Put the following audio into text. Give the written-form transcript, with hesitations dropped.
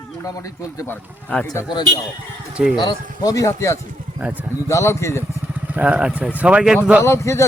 মোটামুটি চলতে পারবে। এটা করে দেওয়া হোক। তারা ঠিক আছে। সবই হাতে আছে, কিন্তু দালাল খেয়ে যাচ্ছে। আচ্ছা, সবাইকে একটু দালাল খেয়ে যাচ্ছে।